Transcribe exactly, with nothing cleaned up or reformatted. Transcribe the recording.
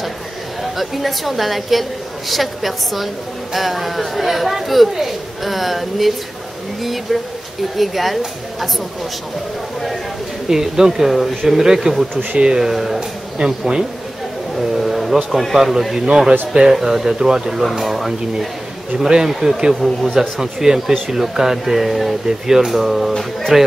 Chacun. Euh, une nation dans laquelle chaque personne euh, peut euh, naître libre et égale à son prochain. Et donc, euh, j'aimerais que vous touchiez euh, un point euh, lorsqu'on parle du non-respect euh, des droits de l'homme en Guinée. J'aimerais un peu que vous vous accentuiez un peu sur le cas des, des viols euh, très.